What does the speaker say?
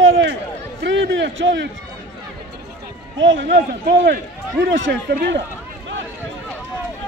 Primi je, čovječ! Pole, nazad, pole! Unošen, sredina!